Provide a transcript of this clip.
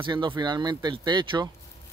Haciendo finalmente el techo.